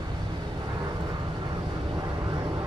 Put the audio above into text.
(no speech)